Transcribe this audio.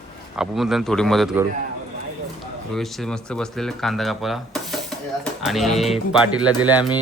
आपण पण त्यांना थोडी मदत करू. रोहित मस्त बसलेले कांदा कापायला आणि पाटीलला दिले आम्ही.